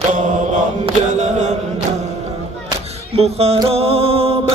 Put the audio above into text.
Ağam gələndə bu xarabə.